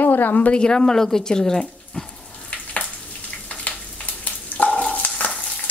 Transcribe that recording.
ஒரு 50 கிராம் அளவுக்கு வச்சுருக்கிறேன்.